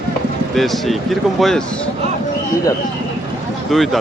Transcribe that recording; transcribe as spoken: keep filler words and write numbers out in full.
দেশি। কিরকম বয়স? দুই দাঁত। দুই দাঁত।